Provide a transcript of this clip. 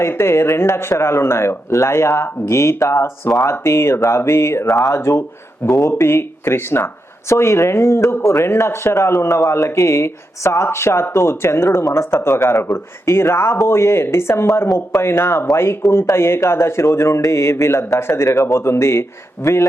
అయితే రెండు అక్షరాలు ఉన్నాయో లయ, గీత, స్వాతి, రవి, రాజు, గోపి, కృష్ణ. సో ఈ రెండు అక్షరాలు ఉన్న వాళ్ళకి సాక్షాత్తు చంద్రుడు మనస్తత్వకారకుడు. ఈ రాబోయే డిసెంబర్ 30న వైకుంఠ ఏకాదశి రోజు నుండి వీళ్ళ దశ తిరగబోతుంది. వీళ్ళ